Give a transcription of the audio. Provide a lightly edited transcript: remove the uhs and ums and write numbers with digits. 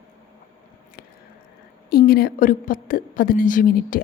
ഇങ്ങനെ ഒരു 10-15 മിനിറ്റ്.